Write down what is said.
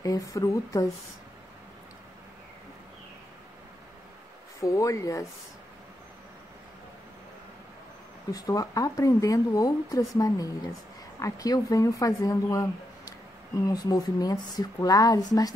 Frutas, folhas. Eu estou aprendendo outras maneiras. Aqui eu venho fazendo uns movimentos circulares, mas